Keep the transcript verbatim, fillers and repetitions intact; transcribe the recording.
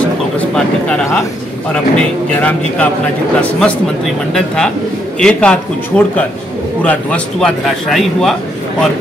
Congress party का रहा और अपने जयराम जी का अपना जितना समस्त मंत्रिमंडल था, एक आध को छोड़कर पूरा ध्वस्त हुआ, धराशायी हुआ और।